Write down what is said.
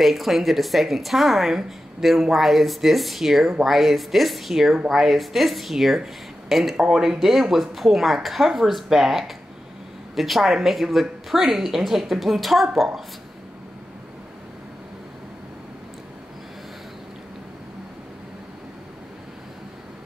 They cleaned it a second time, then why is this here? Why is this here? Why is this here? And all they did was pull my covers back to try to make it look pretty and take the blue tarp off.